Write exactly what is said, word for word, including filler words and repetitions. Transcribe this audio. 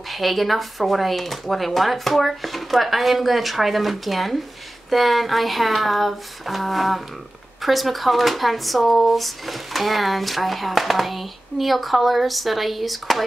Peg enough for what I what I want it for, but I am going to try them again. Then I have um, Prismacolor pencils, and I have my Neocolors that I use quite